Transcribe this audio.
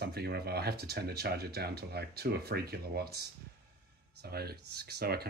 Something or other. I have to turn the charger down to like 2 or 3 kilowatts so I can.